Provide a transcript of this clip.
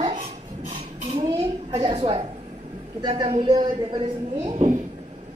Ini Hajar Aswad. Kita akan mula daripada sini.